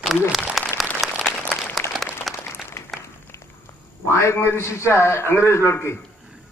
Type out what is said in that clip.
समझे? वहां एक मेरी शिष्या है, अंग्रेज लड़की।